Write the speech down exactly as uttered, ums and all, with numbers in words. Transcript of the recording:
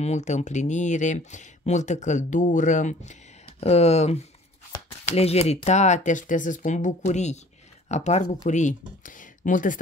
Multă împlinire, multă căldură, uh, lejeritate, aș putea să spun, bucurii. Apar bucurii, multă.